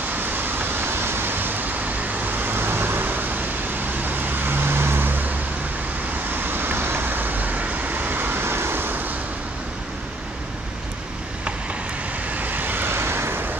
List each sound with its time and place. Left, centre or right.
0.2 s vehicle: right
6.3 s vehicle: right
12.3 s vehicle: right